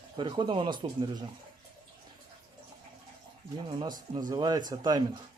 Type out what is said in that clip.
Переходимо в наступний режим. Він у нас називається таймінг.